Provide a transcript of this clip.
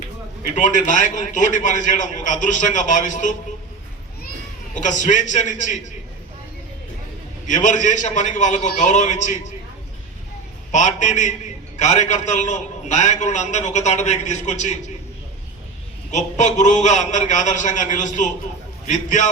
ఇటువంటి నాయకుని తోటి పనిచేయడం ఒక అదృష్టంగా భావిస్తూ, ఒక స్వేచ్ఛనిచ్చి, ఎవరు చేసే పనికి వాళ్ళకు గౌరవం ఇచ్చి, పార్టీని, కార్యకర్తలను, నాయకులను అందరిని ఒక తాటిపైకి తీసుకొచ్చి గొప్ప గురువుగా అందరికి ఆదర్శంగా నిలుస్తూ విద్యా.